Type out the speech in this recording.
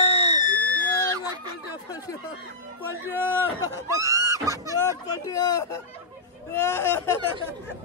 पल्ट्यो पल्ट्यो पल्ट्यो।